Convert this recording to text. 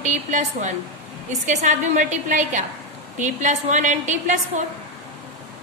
T plus 1, इसके साथ भी मल्टीप्लाई क्या, t plus 1 and t plus 4।